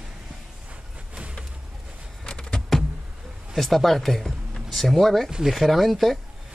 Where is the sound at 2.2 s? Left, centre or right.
Centre.